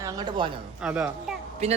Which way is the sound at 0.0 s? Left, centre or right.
Centre.